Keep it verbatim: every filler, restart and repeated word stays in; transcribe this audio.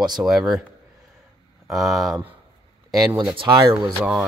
Whatsoever. Um, and when the tire was on,